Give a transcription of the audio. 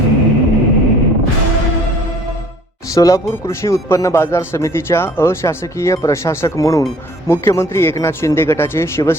सोलापूर कृषी उत्पन्न बाजार समितीच्या अशासकीय प्रशासक म्हणून मुख्यमंत्री एकनाथ शिंदे गटाचे.